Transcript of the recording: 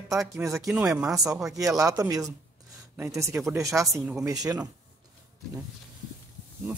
Tá aqui, mas aqui não é massa, ó, aqui é lata mesmo, né? Então esse aqui eu vou deixar assim, não vou mexer não, né? No